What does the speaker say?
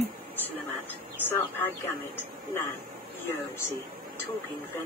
Salamat sa paggamit ng Yosi Talking.